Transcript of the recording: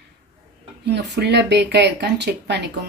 நீங்கள் ஃபுல்லாக back ஆகிருக்கான்னு check பண்ணிக்கோங்க.